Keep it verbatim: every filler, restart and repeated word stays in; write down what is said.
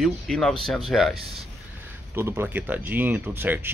mil e novecentos reais. Tudo plaquetadinho, tudo certinho.